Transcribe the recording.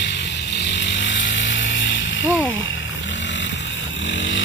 Oh.